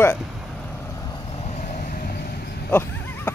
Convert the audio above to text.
What? Oh.